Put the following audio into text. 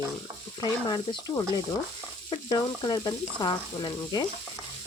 Fry ಮಾಡಿದಷ್ಟು ಒಳ್ಳೆಯದು. But brown colour ಬಂದರೆ ಸಾಕು ನನಗೆ.